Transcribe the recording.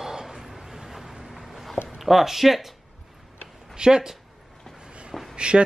Oh, shit! Shit! Shit.